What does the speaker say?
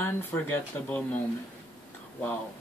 Unforgettable moment. Wow.